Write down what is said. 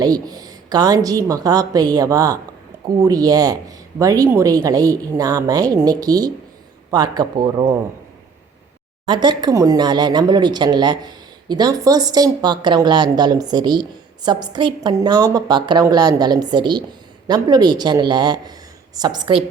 காஞ்சி மகா பெரியவா கூறிய வழிமுறைகளை நாம் இன்னைக்கு பார்க்க போகிறோம். அதற்கு முன்னால் நம்மளுடைய சேனலை இதான் ஃபர்ஸ்ட் டைம் பார்க்குறவங்களா இருந்தாலும் சரி, சப்ஸ்கிரைப் பண்ணாமல் பார்க்குறவங்களா இருந்தாலும் சரி, நம்மளுடைய சேனலை சப்ஸ்கிரைப்.